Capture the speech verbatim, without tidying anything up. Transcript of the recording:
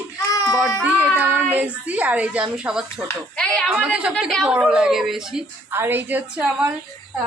বড়দি, এটা আমার মেজদি, আর এই যে আমি সবার ছোট। আমাকে সব থেকে বড় লাগে বেশি। আর এই যে হচ্ছে আমার।